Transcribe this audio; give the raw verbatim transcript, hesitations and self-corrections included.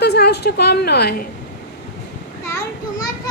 তো সাহসটা কম নয়। তাহলে তোমার।